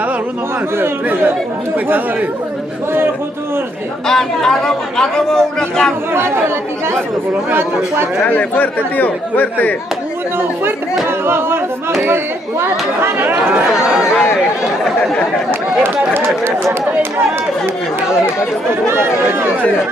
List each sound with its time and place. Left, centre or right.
0.7 s speech: right
4.1 s speech: centre
6.1 s speech: right
8.3 s speech: left
10.6 s speech: right
13.7 s speech: centre